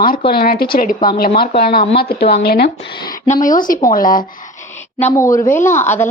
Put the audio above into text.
Mark வரலனா teacher அடிப்பாங்களே, mark வரலனா அம்மா திட்டுவாங்களேன்னு நம்ம யோசிப்போம்ல. நம்ம ஒரு வேளை அதெல்லாம்.